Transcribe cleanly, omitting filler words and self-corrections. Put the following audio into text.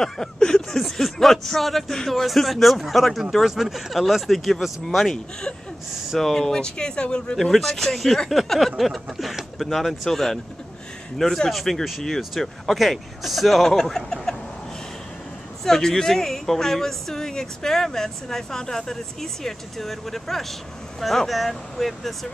This is no product endorsement. There's no product endorsement unless they give us money. So, in which case I will remove my finger. But not until then. Notice which finger she used too. Okay, so. So today I was doing experiments and I found out that it's easier to do it with a brush rather than with the syringe.